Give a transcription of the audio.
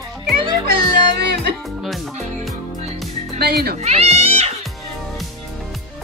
Kenny pran la menm. Bon. Ba li non.